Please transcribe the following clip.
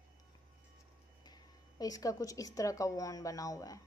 इसका कुछ इस तरह का वॉन्ड बना हुआ है।